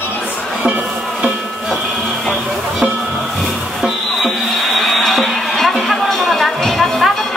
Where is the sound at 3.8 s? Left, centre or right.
Centre.